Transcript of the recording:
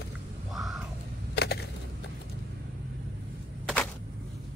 Wow.